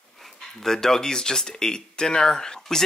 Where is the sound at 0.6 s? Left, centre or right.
Centre.